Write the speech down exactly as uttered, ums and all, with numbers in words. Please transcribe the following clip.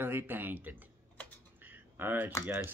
Really painted. All right, you guys.